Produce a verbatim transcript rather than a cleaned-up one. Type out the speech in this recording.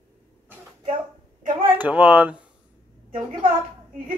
Go. Come on. Come on. Don't give up. You can.